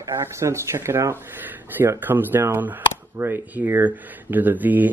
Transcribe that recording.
Accentz, check it out. See how it comes down right here into the V.